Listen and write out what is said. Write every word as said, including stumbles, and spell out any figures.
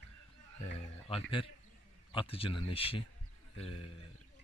E, Alper Atıcı'nın eşi. E,